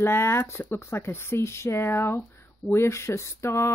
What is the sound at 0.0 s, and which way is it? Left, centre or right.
Speech, left.